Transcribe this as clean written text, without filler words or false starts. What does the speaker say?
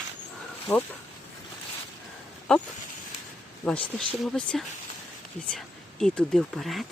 Оп. Оп. Бачите, що робиться? Дивіться. І туди вперед.